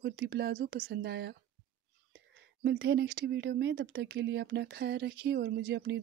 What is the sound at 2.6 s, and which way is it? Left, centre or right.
Speech, right.